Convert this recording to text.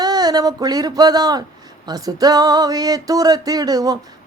நமக்குள் இருப்பதால் அசுத்த ஆவியை துரத்திடுவோம்.